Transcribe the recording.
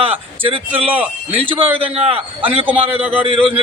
చరిత్రలో నిలిచిపోయే విధంగా అనిల్ కుమార్ యాదవ్ గారు ఈరోజు.